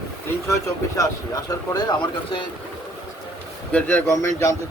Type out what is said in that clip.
3/6/24-এ আসি। আসার পরে আমার কাছে গভর্নমেন্ট জানতে।